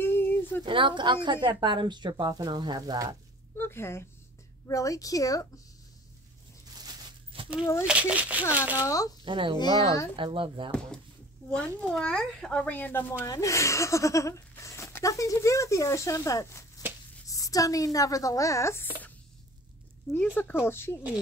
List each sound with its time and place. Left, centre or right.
0.0 s a sound: left
0.7 s a woman's voice: right
3.5 s speech: left
4.6 s speech: left
6.8 s a sound: right
7.8 s speech: centre
8.7 s speech: left
9.2 s a child's voice: right
11.5 s speech: centre
13.3 s speech: left
20.2 s speech: left